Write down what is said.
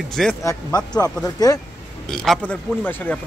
Dress একমাত্র আপনাদেরকে আপনাদের পূর্ণিমা শাড়ি।